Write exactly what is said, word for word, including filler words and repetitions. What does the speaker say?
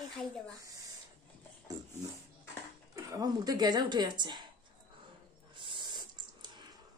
খাই দেওয়া। আমার মুখ দিয়ে গেজা উঠে যাচ্ছে।